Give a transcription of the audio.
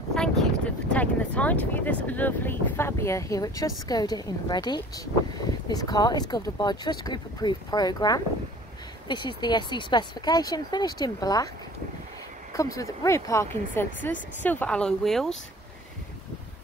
Thank you for taking the time to view this lovely Fabia here at Trust Skoda in Redditch. This car is covered by Trust Group approved programme. This is the SE specification, finished in black. Comes with rear parking sensors, silver alloy wheels.